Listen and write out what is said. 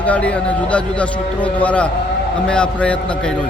લગાડી અને જુદા જુદા સૂત્રો દ્વારા અમે આ પ્રયત્ન કર્યો.